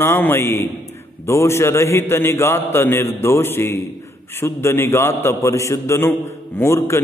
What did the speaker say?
ಕರುಣಾಮಯಿ, ದೋಷರಹಿತನಿಗಾತ ನಿರ್ದೋಷಿ, ಶುದ್ಧನಿಗಾತ ಪರಿಶುದ್ಧನು, ಮೂರ್ಖ.